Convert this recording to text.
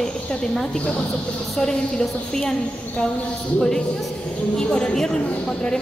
Esta temática con sus profesores en filosofía en cada uno de sus colegios. Y bueno, el viernes nos encontraremos.